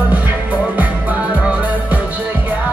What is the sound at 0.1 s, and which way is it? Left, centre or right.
Music, centre.